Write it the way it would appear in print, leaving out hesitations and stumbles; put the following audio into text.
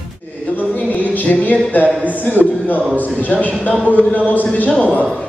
Yılın en iyi Cemiyet Dergisi ödülünü anons edeceğim. Şimdi ben bu ödülü anons edeceğim ama